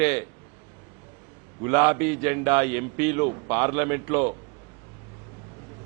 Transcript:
గులాబీ జెండా ఎంపీలు పార్లమెంట్లో.